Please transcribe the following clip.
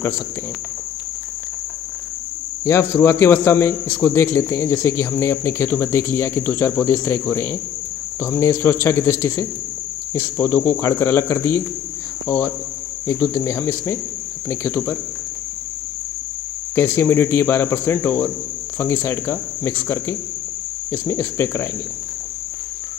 कर सकते हैं। या आप शुरुआती अवस्था में इसको देख लेते हैं, जैसे कि हमने अपने खेतों में देख लिया कि 2-4 पौधे इस तरह के हो रहे हैं, तो हमने सुरक्षा की दृष्टि से इस पौधों को उखाड़ कर अलग कर दिए और 1-2 दिन में हम इसमें अपने खेतों पर कैल्शियम EDTA 12% और फंगिसाइड का मिक्स करके इसमें स्प्रे कराएंगे।